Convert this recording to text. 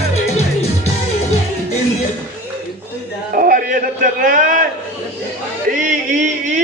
और ये सब चल रहा है। ई ई ई।